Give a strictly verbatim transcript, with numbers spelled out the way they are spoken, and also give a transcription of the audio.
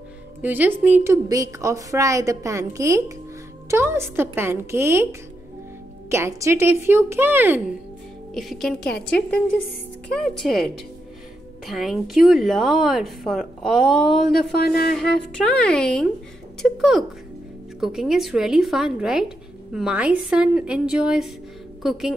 You just need to bake or fry the pancake, toss the pancake, catch it if you can. If you can catch it, then just catch it. Thank you, Lord, for all the fun I have trying to cook. Cooking is really fun, right? My son enjoys cooking.